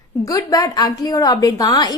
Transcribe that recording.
Good bad அக்லியோட update தான்.